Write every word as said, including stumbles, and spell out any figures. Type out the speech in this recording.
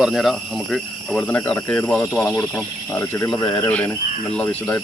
പറഞ്ഞുതരാം നമുക്ക്. അതുപോലെ തന്നെ അടക്ക ഏത് ഭാഗത്ത് വളം കൊടുക്കണം, അരച്ചെടിയുള്ള വേരെ എവിടെയാണ് എന്നുള്ള വിശദമായിട്ട്.